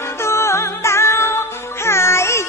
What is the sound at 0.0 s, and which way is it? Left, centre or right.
Music, left.